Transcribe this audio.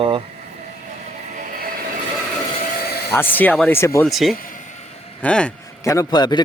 আসছি, আবার এসে বলছি। হ্যাঁ, কেন ভিডিও।